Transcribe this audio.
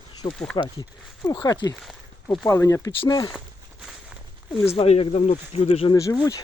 Що по хаті? Ну, в хаті опалення пічне. Не знаю, як давно тут люди вже не живуть.